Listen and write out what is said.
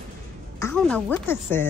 I don't know what this is.